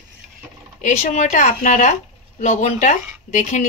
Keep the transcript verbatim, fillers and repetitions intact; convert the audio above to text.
এই সময়টা আপনারা লবণটা দেখে।